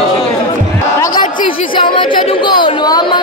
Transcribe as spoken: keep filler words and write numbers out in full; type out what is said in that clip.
Ragazzi, ci siamo mangiati un gol, mamma.